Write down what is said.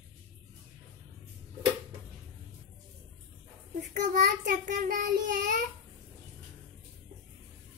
उसके बाद शक्कर डालिए।